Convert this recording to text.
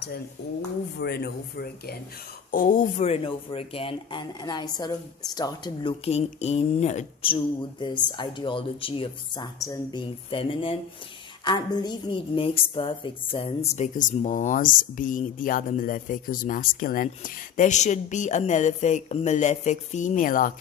Over and over again, over and over again. And I sort of started looking into this ideology of Saturn being feminine. And believe me, it makes perfect sense because Mars being the other malefic who's masculine, there should be a malefic female.